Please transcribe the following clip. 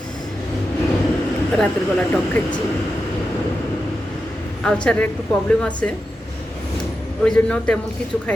রাতের বেলা টক খাচ্ছি। আলসারের একটু প্রবলেম আছে, ওই জন্য তেমন কিছু খাই।